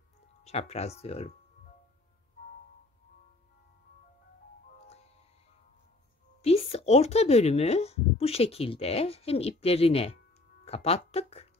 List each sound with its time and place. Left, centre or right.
0.5 s speech: left
6.4 s speech: left